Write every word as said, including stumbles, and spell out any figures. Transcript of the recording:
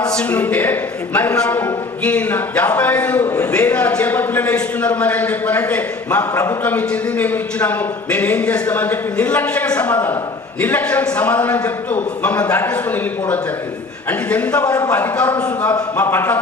ఉంటే మరి మాకు ఈ యాభై ఐదు వేల చేప పిల్లలే ఇస్తున్నారు మరి అని చెప్పారంటే, మా ప్రభుత్వం ఇచ్చింది, మేము ఇచ్చినాము, మేము ఏం చేస్తామని చెప్పి నిర్లక్ష్యంగా సమాధానం నిర్లక్ష్యంగా సమాధానం చెప్తూ మమ్మల్ని దాటేసుకుని వెళ్ళిపోవడం జరిగింది. అంటే ఇది ఎంతవరకు అధికారులు సుధా మా పట్ల.